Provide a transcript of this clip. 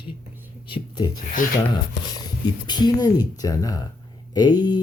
10 되지. 그러니까 이 P는 있잖아. A.